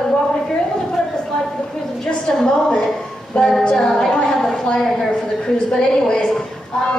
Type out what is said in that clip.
Robert, if you're able to put up the slide for the cruise in just a moment, but I know I have the flyer here for the cruise, but anyways,